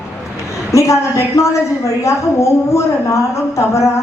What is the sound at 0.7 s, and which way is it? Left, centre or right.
A woman's voice, left.